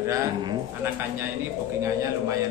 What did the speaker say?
Anakannya ini bookingannya lumayan.